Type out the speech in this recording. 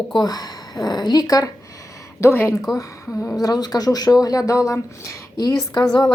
Око лікар довгенько, зразу скажу, що оглядала, і сказала.